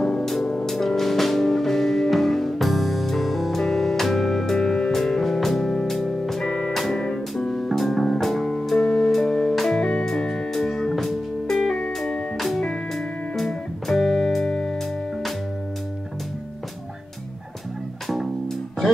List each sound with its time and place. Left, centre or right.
0.2 s music: centre
8.7 s music: centre
9.1 s music: centre
9.8 s music: left
18.0 s music: centre